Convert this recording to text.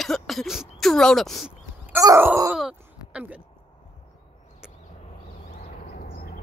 Corona. I'm good.